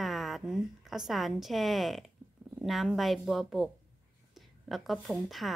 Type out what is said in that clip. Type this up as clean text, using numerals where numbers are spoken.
ารข้าวสารแช่ น้ำใบบัวบก แล้วก็ผงถ่าน